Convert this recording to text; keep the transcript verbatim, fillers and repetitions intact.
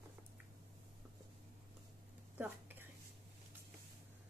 Dark.